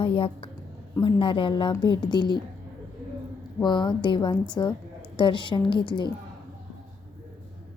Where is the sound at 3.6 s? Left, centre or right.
Centre.